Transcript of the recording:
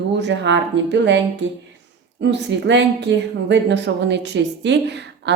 Дуже гарні, біленькі, ну, світленькі, видно, що вони чисті.